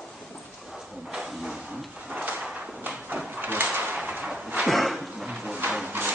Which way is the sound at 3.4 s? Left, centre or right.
Right.